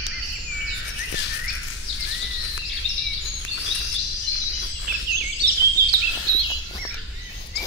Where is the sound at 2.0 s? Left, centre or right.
Left.